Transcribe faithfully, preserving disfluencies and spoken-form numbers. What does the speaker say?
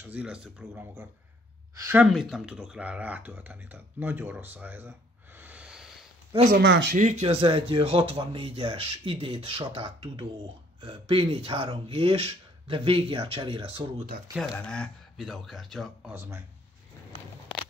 Az illesztő programokat. Semmit nem tudok rá rátölteni, tehát nagyon rossz a helyzet. Ez a másik, ez egy hatvannégyes i dét satát tudó pé négy három gés, de vé gé á cserére szorul, tehát kellene videokártya, az meg.